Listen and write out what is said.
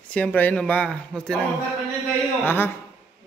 Siempre ahí nos tienen. Vamos a estar pendientes ahí, don. Ajá.